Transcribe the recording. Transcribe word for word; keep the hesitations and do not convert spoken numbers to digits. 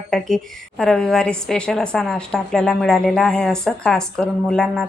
वाटतं की रविवारी स्पेशल असा नाश्ता आपल्याला मिळालेला आहे असं, खास करून मुलांना.